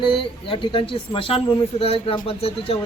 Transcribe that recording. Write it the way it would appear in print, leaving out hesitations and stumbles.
या ठिकाणची स्मशानभूमीसुद्धा ग्रामपंचायतीच्या.